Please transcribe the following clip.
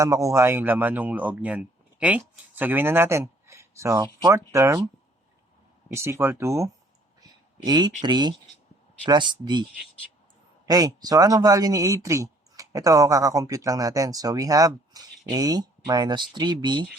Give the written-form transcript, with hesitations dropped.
Makuha yung laman ng loob niyan. Okay? So, gawin na natin. So, fourth term is equal to A3 plus D. Okay, so anong value ni A3? Ito, kakakompute lang natin. So, we have A minus 3B.